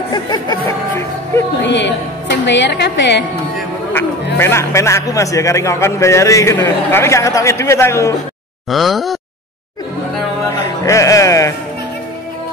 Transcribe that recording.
Oh iya, sing bayar kabeh. Penak, penak aku, Mas, ya kari ngongkon bayari gitu. Tapi gak ngetoke duit aku. Hah? Heeh.